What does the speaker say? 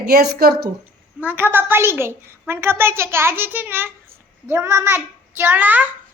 Gas કરતું. મને ખબર પડી ગઈ. મને ખબર છે કે આજે છે ને જમવામાં ચણા.